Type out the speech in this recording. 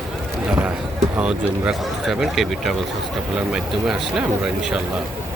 যারা হজ উমরা করতে চাবেন, কেবি ট্রাভেলস হজ কাফেলার মাধ্যমে আসলে আমরা ইনশাল্লাহ।